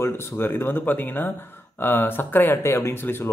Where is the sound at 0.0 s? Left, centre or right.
Left.